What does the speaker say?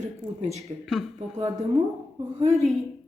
Трикутнички покладемо вгорі.